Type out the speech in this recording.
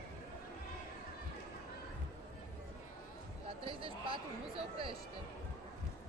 La 34 nu se oprește.